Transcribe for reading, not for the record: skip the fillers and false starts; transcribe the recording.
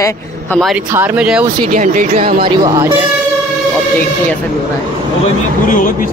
हमारी थार में जो है वो CT 100 जो है हमारी वो आ जाए। तो अब देखते हैं कैसा भी हो रहा है। हो गई पूरी हो गई।